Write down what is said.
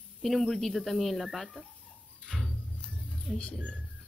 Tiene un bultito también en la pata. Ahí se ve.